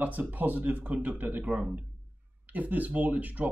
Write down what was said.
That's a positive conductor to ground. If this voltage drop